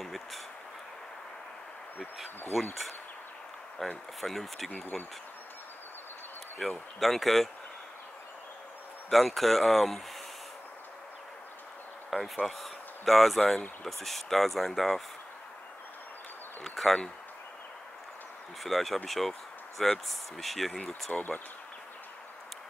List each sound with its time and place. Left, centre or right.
0.0 s a sound: centre
2.5 s speech: centre
3.8 s speech: centre
6.6 s speech: centre
9.1 s speech: centre
12.1 s speech: centre
16.6 s speech: centre
18.6 s speech: centre
21.1 s speech: left